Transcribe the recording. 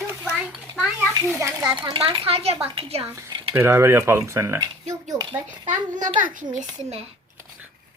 Yok, ben yapmayacağım zaten. Ben sadece bakacağım. Beraber yapalım seninle. Yok yok, ben buna bakayım isime.